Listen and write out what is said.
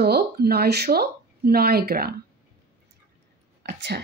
909 গ্রাম। আচ্ছা,